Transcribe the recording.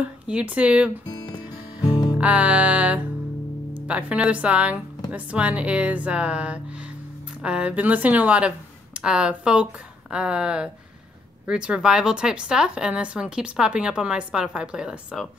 YouTube. Back for another song. This one is, I've been listening to a lot of folk, roots revival type stuff, and this one keeps popping up on my Spotify playlist, so.